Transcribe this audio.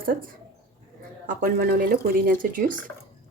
तसंच आपण बनवलेलं पुदिन्याचं ज्यूस.